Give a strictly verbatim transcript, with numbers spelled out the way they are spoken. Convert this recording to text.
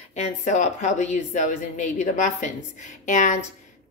And so I'll probably use those and maybe the muffins. And